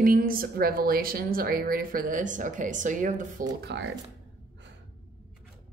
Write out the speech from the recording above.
Revelations. Are you ready for this? Okay, so you have the Fool card.